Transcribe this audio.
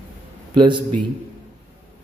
plus b.